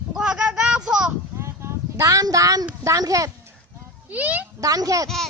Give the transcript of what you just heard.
ঘ গা গা ফ। ধান, ধান, ধান ক্ষেত। কি? ধান ক্ষেত।